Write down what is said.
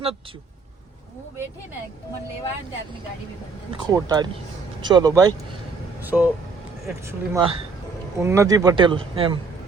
નથી થયું. હું બેઠી ને, મને લેવા આવે ને ત્યારની ગાડી બી બંધ. ખોટાડી. ચલો ભાઈ, સો એકચ્યુઅલીમાં ઉન્નતિ પટેલ એમ.